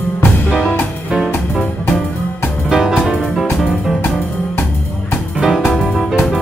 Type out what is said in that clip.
(no speech)